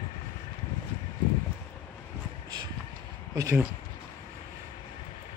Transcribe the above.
よし、い。